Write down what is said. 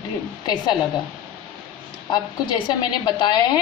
कैसा लगा। आपको जैसा मैंने बताया है।